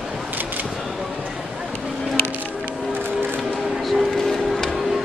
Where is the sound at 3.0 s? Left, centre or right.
Right.